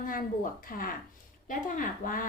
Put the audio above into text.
งานบวกค่ะ และถ้าหากว่า